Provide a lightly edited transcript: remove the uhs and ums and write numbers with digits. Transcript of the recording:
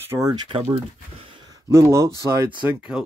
Storage cupboard, little outside sink.